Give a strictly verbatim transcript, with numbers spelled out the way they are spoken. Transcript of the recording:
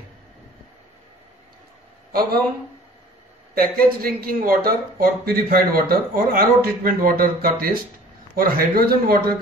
अब हम package drinking water और प्यूरिफाइड वाटर और R O treatment water का टेस्ट और हाइड्रोजन वाटर।